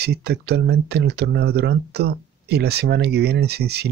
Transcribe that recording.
Existe actualmente en el torneo de Toronto y la semana que viene en Cincinnati.